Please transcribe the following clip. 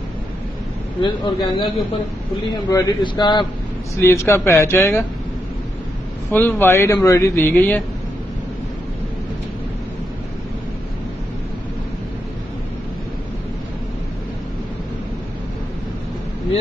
Organza के ऊपर fully embroidery, इसका स्लीव्स का पैच आएगा, full wide embroidery दी गई है।